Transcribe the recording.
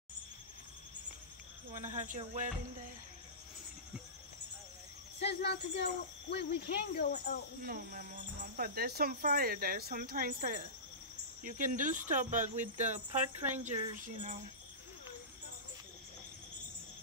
You want to have your wedding there? Says not to go. Wait, we can go. Oh. No, Memo, no. But there's some fire there. Sometimes you can do stuff, but with the park rangers, you know.